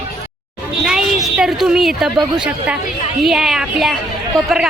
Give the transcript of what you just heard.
नाही तर तुम्ही इथं बघू शकता, ही आहे आपल्या कोपरगाव.